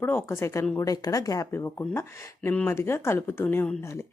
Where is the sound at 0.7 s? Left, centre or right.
Left.